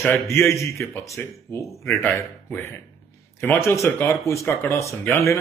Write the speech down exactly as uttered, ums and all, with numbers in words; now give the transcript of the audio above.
शायद डीआईजी के पद से वो रिटायर हुए हैं। हिमाचल सरकार को इसका कड़ा संज्ञान लेना।